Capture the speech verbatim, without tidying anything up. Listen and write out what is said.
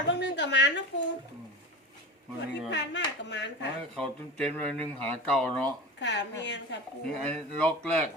บางนึงกับหมานนะปู งวดที่ผ่านมากับหมานค่ะ เขาเต็มๆเลยหนึ่งหาเก้าเนาะ ค่ะแมนค่ะปู นี่ไอ้ล็อกแรก